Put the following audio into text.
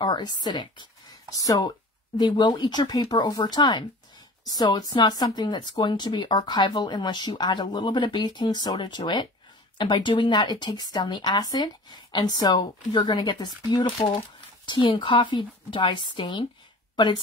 are acidic. So they will eat your paper over time. So it's not something that's going to be archival unless you add a little bit of baking soda to it. And by doing that, it takes down the acid. And so you're going to get this beautiful tea and coffee dye stain, but it's